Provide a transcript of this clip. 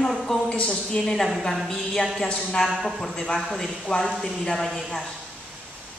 Horcón que sostiene la bugambilia que hace un arco por debajo del cual te miraba llegar.